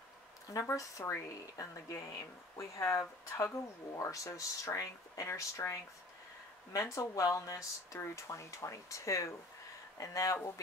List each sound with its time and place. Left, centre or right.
0.5 s speech: left